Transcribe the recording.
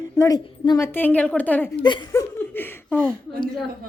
ನೋಡಿ, ನಮ್ಮ ಅತ್ತೆ ಹೆಂಗೆ ಹೇಳ್ಕೊಡ್ತಾರೆ. ಹ್ಞೂ.